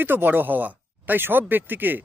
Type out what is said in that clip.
তো বড় হওয়া। তাই সব ব্যক্তিকে।